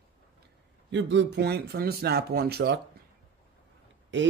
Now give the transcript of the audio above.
Your Bluepointe from the Snap-on truck. A.